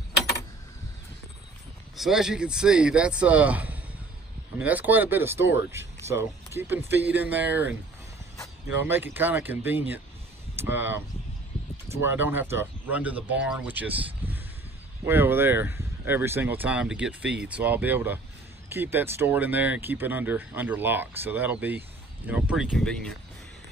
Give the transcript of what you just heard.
So as you can see, that's I mean, that's quite a bit of storage. So keeping feed in there and, you know, make it kind of convenient to where I don't have to run to the barn, which is way over there, every single time to get feed. So I'll be able to keep that stored in there and keep it under lock. So that'll be, you know, pretty convenient.